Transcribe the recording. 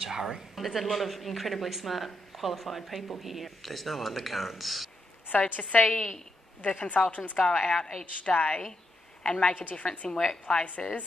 To hurry. There's a lot of incredibly smart, qualified people here. There's no undercurrents. So to see the consultants go out each day and make a difference in workplaces.